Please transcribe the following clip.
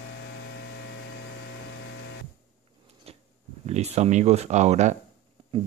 Listo amigos, ahora.